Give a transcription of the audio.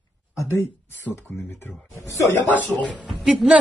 А дай сотку на метро. Все, я пошел. 15.